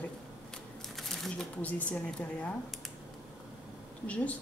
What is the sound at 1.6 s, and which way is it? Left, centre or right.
Speech, left.